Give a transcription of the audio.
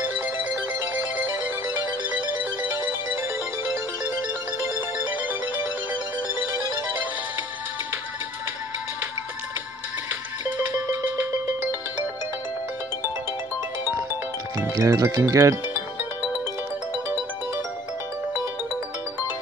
Looking good, looking good.